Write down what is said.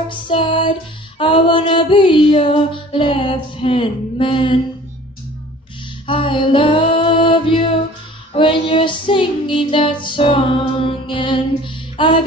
Side. I wanna be your left hand man. I love you when you're singing that song, and I.